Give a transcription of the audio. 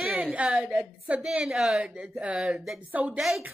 So they